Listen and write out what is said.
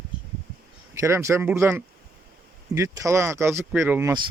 Kerem sen buradan git halana kazık ver olmazsa.